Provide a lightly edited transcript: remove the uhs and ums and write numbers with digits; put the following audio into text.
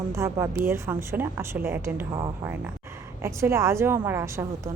সন্ধ্যা বা বিয়ের ফাংশনে আসলে অ্যাটেন্ড হওয়া হয় না। অ্যাকচুয়ালি আজও আমার আসা হতো।